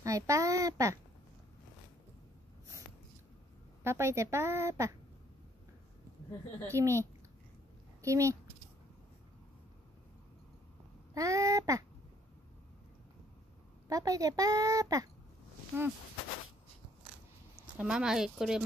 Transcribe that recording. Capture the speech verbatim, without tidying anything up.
はい、パパ。パパいて、パパ。君、君。パパ。パパいて、パパ。うん。ママ、これ。